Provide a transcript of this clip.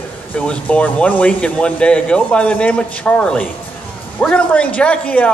who was born 1 week and 1 day ago by the name of Charlie. We're going to bring Jackie out.